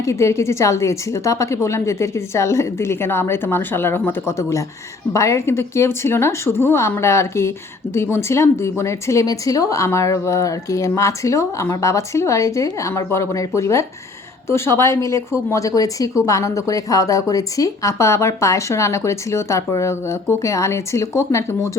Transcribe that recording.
কি 1.5 কেজি চাল দিয়েছিল। তো আপাকে বললাম যে 1.5 কেজি চাল দিলি কেন, আমরাই তো মানুষ, আল্লাহর রহমতে কতগুলা। বাইরের কিন্তু কেউ ছিল না, শুধু আমরা আর কি দুই বোন ছিলাম, দুই বোনের ছেলে মেয়ে ছিল, আমার আর কি মা ছিল, আমার বাবা ছিল, আর এই যে আমার বড় বোনের পরিবার। তো সবাই মিলে খুব মজা করেছি, খুব আনন্দ করে খাওয়া দাওয়া করেছি। আপা আবার পায়েসও রান্না করেছিল, তারপর কোকে আনেছিল, কোক না আর কি মোজো।